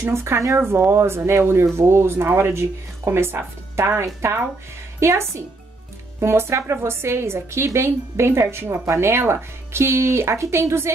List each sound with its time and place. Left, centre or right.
0.0 s a woman's voice: right